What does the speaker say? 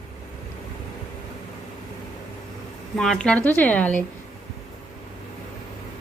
మాట్లాడుతూ చేయాలి.